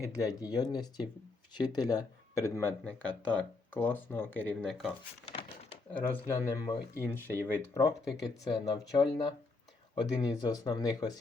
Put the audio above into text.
Для діяльності вчителя-предметника та класного керівника. Розглянемо інший вид практики – це навчальна. Один із основних.